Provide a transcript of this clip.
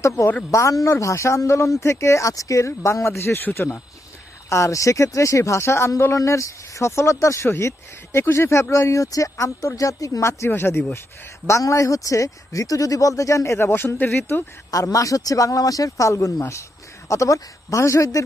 অতঃপর 52-র ভাষা আন্দোলন থেকে আজকের বাংলাদেশের সূচনা। আর সেক্ষেত্রে সেই ভাষা আন্দোলনের সফলতার সহিত 21শে ফেব্রুয়ারি হচ্ছে আন্তর্জাতিক মাতৃভাষা দিবস। বাংলায় হচ্ছে ঋতু যদি বলতে চান এটা বসন্তের ঋতু, আর মাস হচ্ছে বাংলা মাসের ফাল্গুন মাস। অতঃপর ভাষা শহীদদের।